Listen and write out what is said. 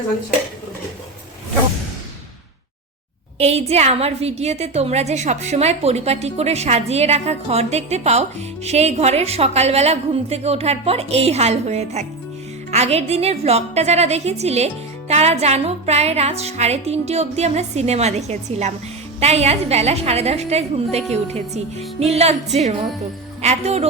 এই যে আমার ভিডিওতে তোমরা যে সবসময় পরিপাটি করে সাজিয়ে রাখা ঘর দেখতে পাও, সেই ঘরের সকালবেলা ঘুম থেকে ওঠার পর এই হাল হয়ে থাকে। আগের দিনের ভ্লগটা যারা দেখেছিলে তারা জানো প্রায় রাত 3:30 অবধি আমরা সিনেমা দেখেছিলাম। তাই আজ বেলা 10:30টায় ঘুম থেকে উঠেছি নির্লজ্জের মতো। এত।